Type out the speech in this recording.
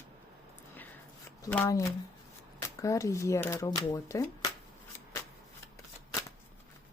В плані кар'єри, роботи.